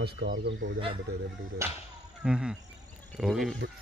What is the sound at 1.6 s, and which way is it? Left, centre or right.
Speech, centre.